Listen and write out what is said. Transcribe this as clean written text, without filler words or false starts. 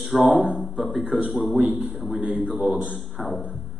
Strong, but because we're weak and we need the Lord's help.